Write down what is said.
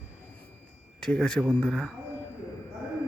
ঠিক আছে বন্ধুরা।